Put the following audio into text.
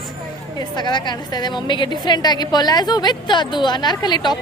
ಎಷ್ಟು ಸಖತ್ತಾಗಿ ಕಾಣಿಸ್ತಾ ಇದೆ ಮಮ್ಮಿಗೆ. ಡಿಫ್ರೆಂಟ್ ಆಗಿ ಪೊಲಾಜೋ ವಿತ್ ಅದು ಅನಾರ್ಕಲಿ ಟಾಪ್.